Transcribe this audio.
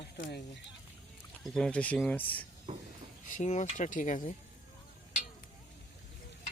নষ্ট হয়ে গেছে। এখানে একটা শিং মাছ। শিং মাছটা ঠিক আছে।